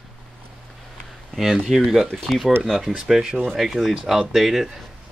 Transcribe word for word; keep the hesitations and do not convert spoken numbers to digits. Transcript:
And here we got the keyboard, nothing special. Actually, it's outdated.